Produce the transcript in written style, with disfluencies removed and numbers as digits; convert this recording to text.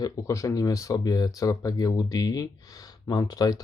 Ukorzenimy sobie ceropegię Woodii. Mam tutaj